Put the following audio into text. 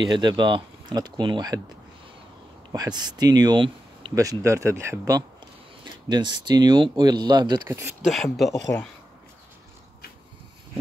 دابا غتكون واحد 60 يوم باش دارت هاد الحبة. إذا 60 يوم ويلا بدات كتفتح حبه أخرى.